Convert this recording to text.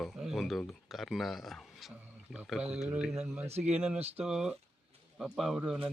ಒಂದು ಕಾರ್ನ ಪಾಪ ಇವರು ನನ್ನ ಮನಸ್ಸಿಗೆ ಏನನ್ನಿಸ್ತೋ ಪಾಪ ಅವರು.